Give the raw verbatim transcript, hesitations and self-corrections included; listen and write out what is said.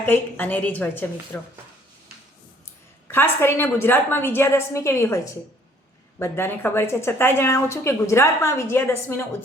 કંઈક અનેરી જ હોય છે મિત્રો. ખાસ કરીને ગુજરાતમાં વિજયાદશમી કેવી હોય છે બધાને ખબર છે, છતાંય જણાવું છું કે ગુજરાતમાં વિજયાદશમીનો.